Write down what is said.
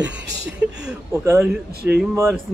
O kadar şeyim var.